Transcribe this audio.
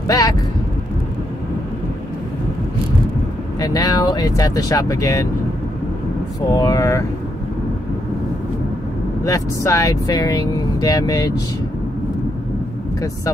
Back. And now it's at the shop again for left side fairing damage because